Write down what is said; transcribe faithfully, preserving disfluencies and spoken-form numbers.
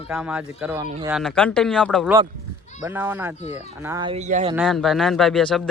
કામ આજે કરવાનું છે અને કન્ટિન્યુ આપણે વ્લોગ બનાવવાના છે. અને આ આવી ગયા છે નયનભાઈ. નયનભાઈ, બે શબ્દ.